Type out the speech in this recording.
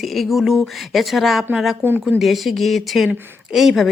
এগুলো, এছাড়া আপনারা কোন কোন দেশে গিয়েছেন, এইভাবে।